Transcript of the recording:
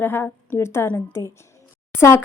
ನೀಡ್ತಾನಂತೆ.